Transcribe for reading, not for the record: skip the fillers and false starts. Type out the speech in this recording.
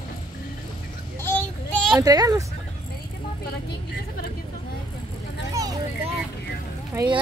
O entregarlos. Ahí.